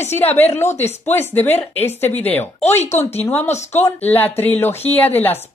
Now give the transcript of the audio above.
Ir a verlo después de ver este video. Hoy continuamos con la trilogía de las